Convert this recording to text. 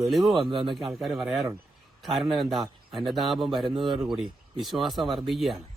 വെളിവ് വന്നതെന്നൊക്കെ ആൾക്കാർ പറയാറുണ്ട്. കാരണം എന്താ? അനുതാപം വരുന്നതോടുകൂടി വിശ്വാസം വർദ്ധിക്കുകയാണ്.